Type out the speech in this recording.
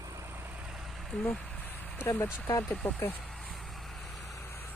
Тому треба чекати, поки.